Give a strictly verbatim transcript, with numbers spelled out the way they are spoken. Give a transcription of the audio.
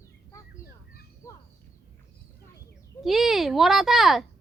কি মরাতা?